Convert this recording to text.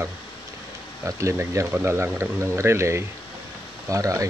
At linagyan ko na lang ng relay para.